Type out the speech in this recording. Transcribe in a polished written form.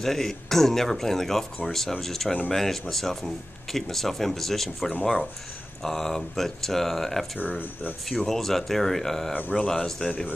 Today, never playing the golf course, I was just trying to manage myself and keep myself in position for tomorrow. But after a few holes out there, I realized that it